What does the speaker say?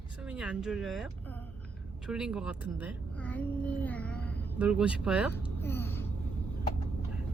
수민이 안 졸려요? 졸린 것 같은데. 아니야. 놀고 싶어요? 응.